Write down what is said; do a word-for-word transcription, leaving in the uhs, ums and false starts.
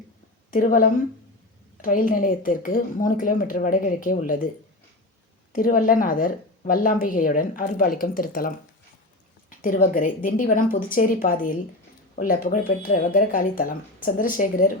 திருவலம் ரயில் நிலையத்திற்கு மூணு கிலோமீட்டர் வடகிழக்கே உள்ளது. திருவல்லநாதர் வல்லாம்பிகையுடன் அருள்பாலிக்கும் திருத்தலம். திருவக்கரை திண்டிவனம் புதுச்சேரி பாதையில் உள்ள புகழ்பெற்ற வக்கரகாளி தலம். சந்திரசேகரர்.